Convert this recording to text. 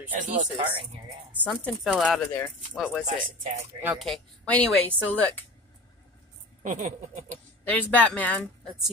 There's a little car in here, yeah. Something fell out of there. What was it? Plastic tag right Okay. Well, anyway, so look. There's Batman. Let's see.